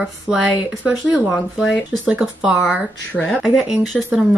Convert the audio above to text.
A flight, especially a long flight, just like a far trip, I get anxious that I'm